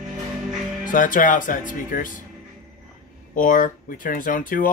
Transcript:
So that's our outside speakers. Or we turn zone 2